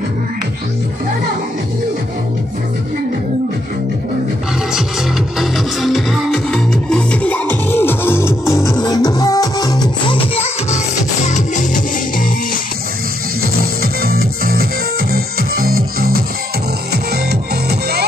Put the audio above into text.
(no speech)